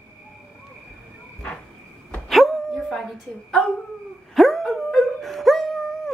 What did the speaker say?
You're Froggy too. Oh.